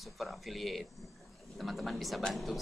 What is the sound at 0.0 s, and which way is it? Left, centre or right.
Speech, centre.